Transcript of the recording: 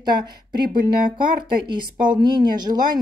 Это прибыльная карта и исполнение желаний.